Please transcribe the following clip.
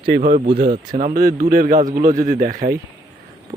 এইভাবে বোঝা যাচ্ছে না। আমরা যদি দূরের গাছগুলো যদি দেখাই,